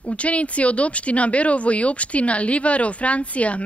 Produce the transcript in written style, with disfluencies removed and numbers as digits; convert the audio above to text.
Ученици од општина Берово и општина Ливаро, Франција,